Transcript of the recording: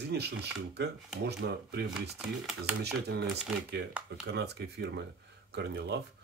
Магазине «Шиншилка» можно приобрести замечательные снеки канадской фирмы Корнилав.